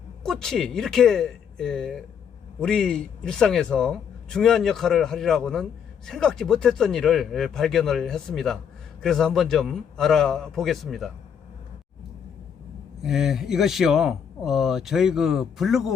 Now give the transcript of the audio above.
꽃이 이렇게 우리 일상에서 중요한 역할을 하리라고는 생각지 못했던 일을 발견을 했습니다. 그래서 한번 좀 알아보겠습니다. 이것이요, 저희 그 블로그.